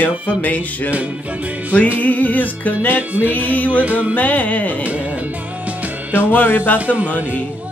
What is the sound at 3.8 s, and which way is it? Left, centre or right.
Music, right.